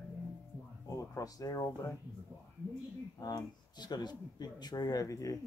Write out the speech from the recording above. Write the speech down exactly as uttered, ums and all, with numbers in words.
All across there all day. Um, just got this big tree over here.